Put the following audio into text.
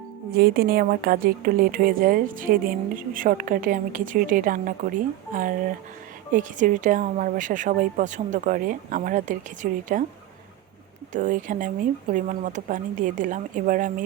যেই দিনে আমার কাজে একটু লেট হয়ে যায় সেদিন শর্টকাটে আমি খিচুড়িটাই রান্না করি। আর এই খিচুড়িটা আমার বাসায় সবাই পছন্দ করে, আমার হাতের খিচুড়িটা। তো এখানে আমি পরিমাণ মতো পানি দিয়ে দিলাম। এবার আমি